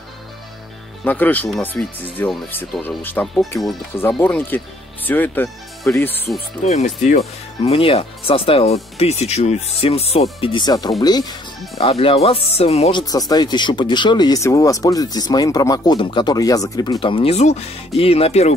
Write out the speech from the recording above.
На крыше у нас, видите, сделаны все тоже штамповки, воздухозаборники. Все это присутствует. Стоимость ее мне составила 1750 рублей, а для вас может составить еще подешевле, если вы воспользуетесь моим промокодом, который я закреплю там внизу. И на первый